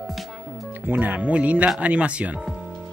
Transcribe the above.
Una muy linda animación.